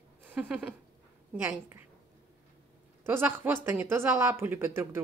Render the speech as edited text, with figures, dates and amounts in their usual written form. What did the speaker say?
Нянька. То за хвост они, то за лапу любят друг друга.